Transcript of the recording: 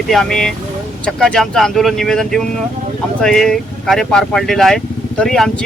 ते आम्ही चक्काजामचं आंदोलन निवेदन देऊन आमचं हे कार्य पार पाडलेलं आहे. तरी आमची.